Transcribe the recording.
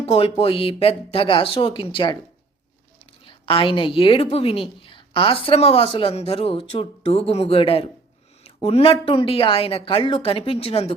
కోల్పోయి పెద్దగా శోకించాడు. ఆయన ఏడుపు విని ఆశ్రమవాసులందరూ చుట్టూ గుమిగూడారు. ఉన్నట్టుండి ఆయన కళ్ళు కనిపించినందుకు.